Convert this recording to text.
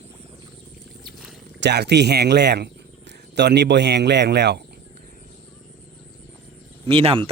จากที่แห้งแล้ง ตอนนี้บ่แห้งแล้งแล้ว มีน้ำ